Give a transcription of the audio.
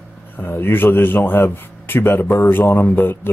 Usually these don't have too bad of burrs on them, but